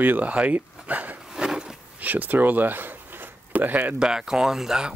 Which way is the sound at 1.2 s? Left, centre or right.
Centre.